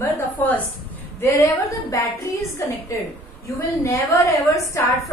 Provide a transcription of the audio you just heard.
The first, wherever the battery is connected, you will never ever start.